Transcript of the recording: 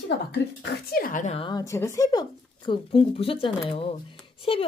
막 그렇게 크질 않아. 제가 새벽 그 본 거 보셨잖아요. 새벽.